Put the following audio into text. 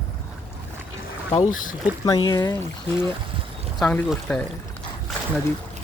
पाऊस होत नाही आहे ही चांगली गोष्ट आहे. नदी.